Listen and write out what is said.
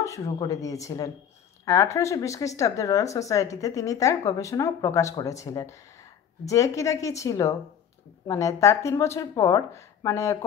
শুরু করে দিয়েছিলেন। আর 1820 খ্রিস্টাব্দে রয়্যাল সোসাইটিতে তিনি তার গবেষণাও প্রকাশ করেছিলেন, যে কিনা কি ছিল, মানে তার 3 বছর পর মানে।